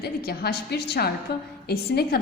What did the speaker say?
Dedi ki H1 çarpı S'i ne kadar?